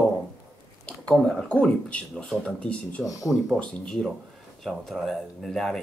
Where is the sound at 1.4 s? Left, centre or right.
Centre.